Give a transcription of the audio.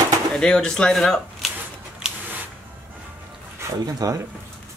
And Diego, just light it up. Oh, you can tie it.